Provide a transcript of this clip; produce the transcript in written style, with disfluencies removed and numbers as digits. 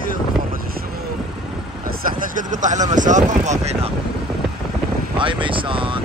تفرج الشغل. هسه إحنا ايش قد قطعنا مسافة وباقينا. هاي ميسان.